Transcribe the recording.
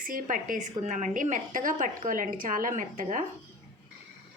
పట్టేసుకుందామండి. మెత్తగా పట్టుకోవాలండి, చాలా మెత్తగా.